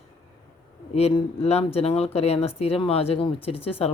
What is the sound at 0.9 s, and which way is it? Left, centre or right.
Speech, left.